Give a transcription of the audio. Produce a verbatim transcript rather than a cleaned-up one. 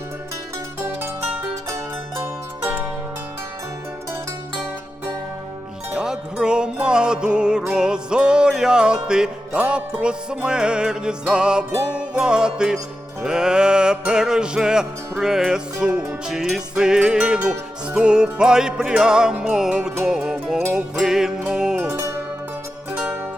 Як громаду розоряти та про смерть забувати, тепер же, пресучий сину, ступай прямо в домовину.